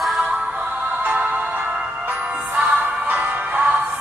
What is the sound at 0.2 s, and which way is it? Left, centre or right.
Music, centre.